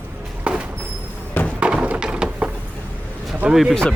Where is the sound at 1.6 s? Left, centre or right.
Centre.